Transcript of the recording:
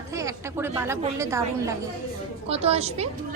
একটা করে বালা পরলে দারুণ লাগে। কত আসবে?